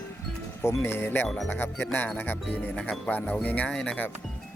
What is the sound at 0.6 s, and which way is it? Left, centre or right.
Speech, left.